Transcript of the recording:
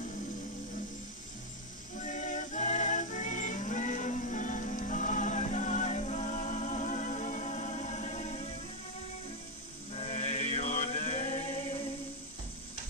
With every Christmas card I write, May your days